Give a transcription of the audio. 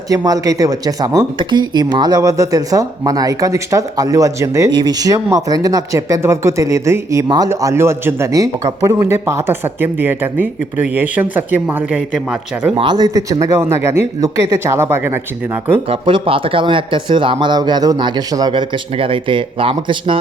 సత్యం mall కి అయితే వచ్చేసాము. ఇంతకీ ఈ మాల్ ఎవరిదో తెలుసా? మన ఐకానిక్ స్టార్ అల్లు అర్జున్. ఈ విషయం మా ఫ్రెండ్ నాకు చెప్పేంత వరకు తెలియదు ఈ మాల్ అల్లు అర్జున్ అని. ఒకప్పుడు ఉండే పాత సత్యం థియేటర్ ని ఇప్పుడు ఏషియన్ సత్యం మాల్ గా అయితే మార్చారు. మాల్ అయితే చిన్నగా ఉన్నా గానీ లుక్ అయితే చాలా బాగా నచ్చింది నాకు. ఒకప్పుడు పాతకాలం యాక్టర్స్ రామారావు గారు, నాగేశ్వరరావు గారు, కృష్ణ గారు అయితే రామకృష్ణ